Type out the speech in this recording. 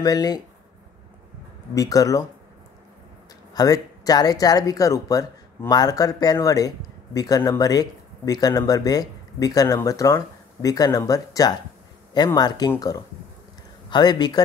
એમએલની beaker લો. હવે ચારે ચાર બીકર ઉપર માર્કર પેન વડે beaker number 1, beaker number 2, beaker number 3, beaker number 4 એમ માર્કિંગ કરો. હવે બીકર.